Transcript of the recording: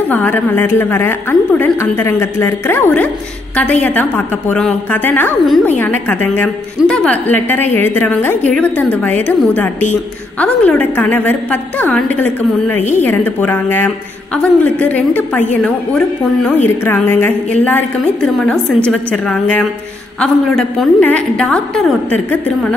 வார மலரில் வர அன்புடன் அந்தரங்கத்தில் இருக்கிற ஒரு கதையை தான் பார்க்க போகிறோம். கதைனா உண்மையான கதைங்க. இந்த லெட்டரை எழுதுறவங்க 75 வயது மூதாட்டி. அவங்களோட கணவர் 10 ஆண்டுகளுக்கு முன்னேயே இறந்து போகிறாங்க. அவங்களுக்கு 2 பையனும் ஒரு பொண்ணும் இருக்கிறாங்கங்க. எல்லாருக்குமே திருமணம் செஞ்சு வச்சிடுறாங்க. அவங்களோட பொண்ணை டாக்டர் ஒருத்தருக்கு திருமணம்